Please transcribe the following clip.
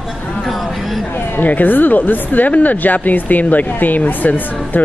Yeah, because they haven't done a Japanese themed theme since